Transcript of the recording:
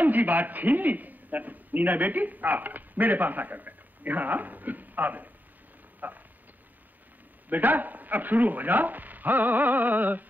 की बात छीन ली। नीना बेटी, आप मेरे पास आकर बैठो। यहाँ आ बेटा, अब शुरू हो जाओ। हाँ।